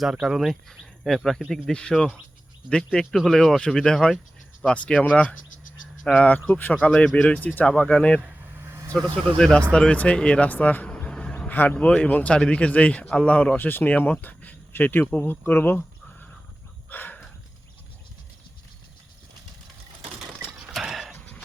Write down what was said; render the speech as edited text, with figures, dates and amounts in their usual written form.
যার কারণে প্রাকৃতিক দৃশ্য দেখতে একটু হলেও অসুবিধা হয়। তো আজকে আমরা খুব সকালে বেরোইছি, চা বাগানের ছোট ছোট যে রাস্তা রয়েছে এই রাস্তা হাঁটবো এবং চারিদিকে যেই আল্লাহর অশেষ নিয়ামত সেটি উপভোগ করব।